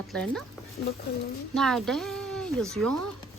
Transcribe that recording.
Fiyatlarını. Bakalım. Nerede yazıyor?